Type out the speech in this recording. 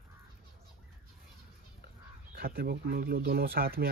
खाते वक्त मतलब दोनों साथ में।